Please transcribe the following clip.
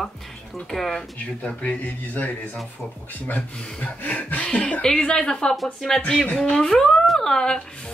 Donc je vais t'appeler Elisa et les infos approximatives. Elisa et les infos approximatives, bonjour.